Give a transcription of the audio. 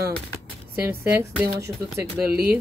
Same sex, they want you to take the lead.